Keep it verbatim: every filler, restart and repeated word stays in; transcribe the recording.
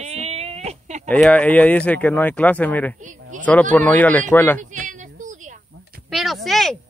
Ella, ella dice que no hay clase, mire. Solo por no ir a la escuela. Pero sé.